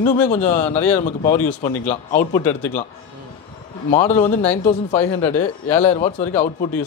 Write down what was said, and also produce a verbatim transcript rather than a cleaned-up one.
இன்னுமே கொஞ்சம் நிறைய நமக்கு பவர் யூஸ் பண்ணிக்கலாம், அவுட்புட் எடுத்துக்கலாம். மாடல் வந்து nine thousand five hundred, ஏழாயிரம் வாட்ஸ் வரைக்கும் அவுட்புட் யூஸ்.